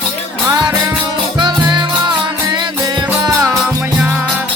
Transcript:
મારે મુખ લેવાને દેવા મૈયા.